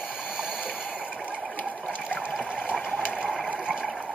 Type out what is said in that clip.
(no speech)